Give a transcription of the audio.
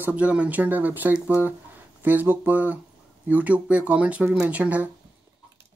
सब जगह मेंशन्ड है, वेबसाइट पर, फेसबुक पर, यूट्यूब पे, कमेंट्स में भी मेंशन्ड है।